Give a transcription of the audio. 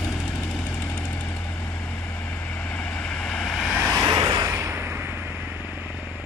(no speech)